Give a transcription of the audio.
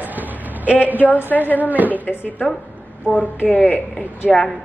Yo estoy haciéndome mi tecito porque ya.